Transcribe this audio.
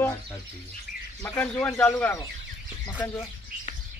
મકાન જોવાનું ચાલુ રાખો, મકાન જોવા.